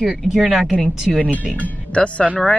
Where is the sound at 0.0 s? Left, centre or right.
Centre.